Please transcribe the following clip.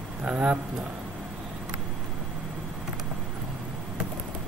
ປັບເນາະ.